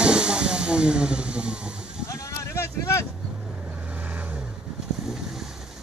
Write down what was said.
No, reverse, reverse.